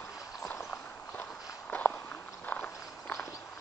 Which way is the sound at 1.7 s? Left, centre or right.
Centre.